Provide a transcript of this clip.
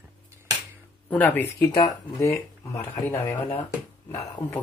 Una pizquita de margarina vegana, nada, un poquito.